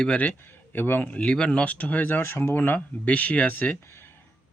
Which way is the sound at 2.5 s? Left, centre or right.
Left.